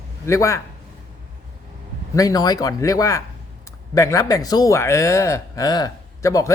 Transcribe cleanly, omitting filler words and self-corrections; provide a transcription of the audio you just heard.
เรียกว่า น้อยๆก่อน เรียกว่า แบ่งรับแบ่งสู้อ่ะ เออ จะบอก